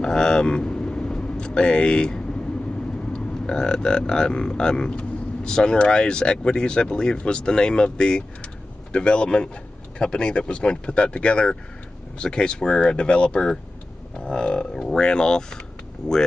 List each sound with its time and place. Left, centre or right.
0.0 s vehicle: centre
3.1 s speech: centre